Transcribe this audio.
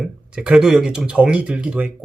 이제 그래도 여기 좀 정이 들기도 했고.